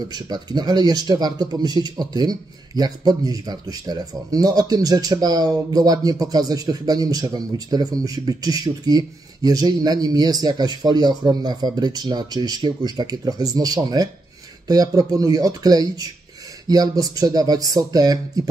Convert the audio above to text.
Przypadki. No ale jeszcze warto pomyśleć o tym, jak podnieść wartość telefonu. No o tym, że trzeba go ładnie pokazać, to chyba nie muszę wam mówić. Telefon musi być czyściutki. Jeżeli na nim jest jakaś folia ochronna fabryczna, czy szkiełko już takie trochę znoszone, to ja proponuję odkleić i albo sprzedawać sotę i